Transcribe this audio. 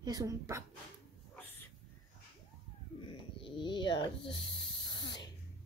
Es un papus. Ja.